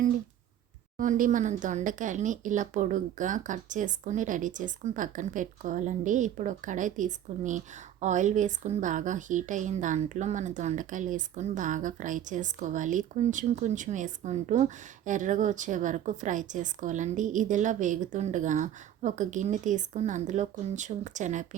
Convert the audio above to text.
అండి, మనం దొండకాయలని ఇలా పొడుగ్గా కట్ చేసుకుని రెడీ చేసుకుని పక్కన పెట్టుకోవాలండి. ఇప్పుడు ఒక కడాయి తీసుకుని ఆయిల్ వేసుకుని బాగా హీట్ అయిన దాంట్లో మన దొండకాయలు వేసుకుని బాగా ఫ్రై చేసుకోవాలి. కొంచెం కొంచెం వేసుకుంటూ ఎర్రగా వచ్చే వరకు ఫ్రై చేసుకోవాలండి. ఇది ఇలా వేగుతుండగా ఒక గిన్నె తీసుకుని అందులో కొంచెం శనగపిండి.